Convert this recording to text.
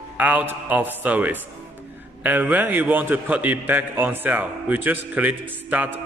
Out of service. And when you want to put it back on sale, we just click Start.